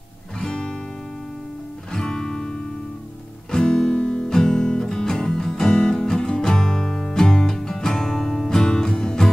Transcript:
(no speech)